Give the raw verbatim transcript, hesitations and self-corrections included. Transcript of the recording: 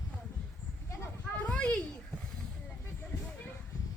Троє їх.